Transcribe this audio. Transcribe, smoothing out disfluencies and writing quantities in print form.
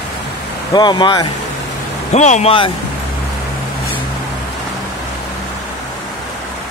Come on, Mike. Come on, Mike.